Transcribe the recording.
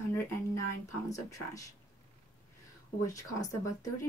109 pounds of trash, which cost about 30.